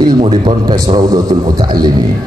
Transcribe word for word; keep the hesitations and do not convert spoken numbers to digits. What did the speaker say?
Ilmu di Ponpes Raudhatul Muta'allimin.